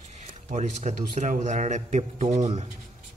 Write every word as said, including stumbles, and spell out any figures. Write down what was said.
और इसका दूसरा उदाहरण है पेप्टोन।